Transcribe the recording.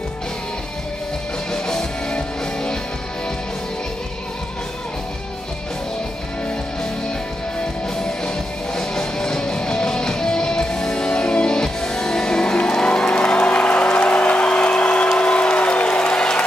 (no speech)